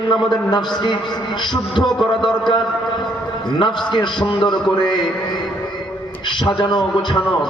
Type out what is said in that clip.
আমাদের নফসকে শুদ্ধ করা দরকার, নফসকে সুন্দর করে সাজানো গোছানো।